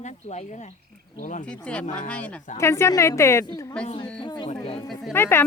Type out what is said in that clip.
นั่นสวยอยู่ไง ที่เจ็บมาให้น่ะ แคลเซียมไนเตรต ไปซื้อ ไม่แปม